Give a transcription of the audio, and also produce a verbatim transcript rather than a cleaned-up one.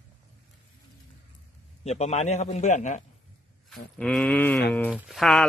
เนี่ยประมาณนี้ครับเพื่อนๆฮะ อืมถ้า